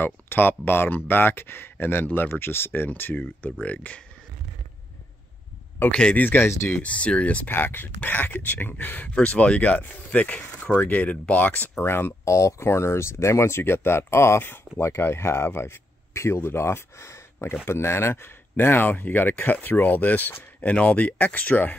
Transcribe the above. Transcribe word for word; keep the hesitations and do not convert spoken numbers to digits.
Top, bottom, back, and then leverage this into the rig. Okay, these guys do serious pack packaging. First of all, you got thick corrugated box around all corners. Then once you get that off, like I have, I've peeled it off like a banana. Now you got to cut through all this and all the extra.